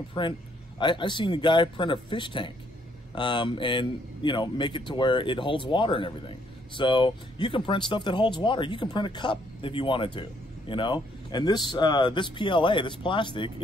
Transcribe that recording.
Print. I've seen the guy print a fish tank and, you know, make it to where it holds water and everything. So you can print stuff that holds water. You can print a cup if you wanted to, you know. And this PLA, this plastic,